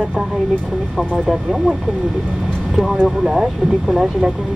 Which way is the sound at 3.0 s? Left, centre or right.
Centre.